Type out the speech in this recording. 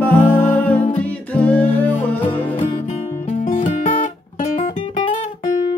Đi theo.